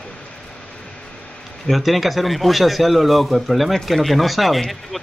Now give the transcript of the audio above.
Ellos tienen que hacer un push hacia lo loco. El problema es que lo que no saben.